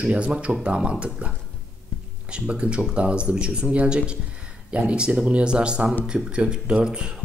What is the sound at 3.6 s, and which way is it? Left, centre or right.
Speech, right.